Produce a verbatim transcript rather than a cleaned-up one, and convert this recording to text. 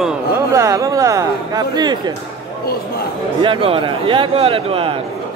Vamos lá, vamos lá. Capricha. E agora? E agora, Eduardo?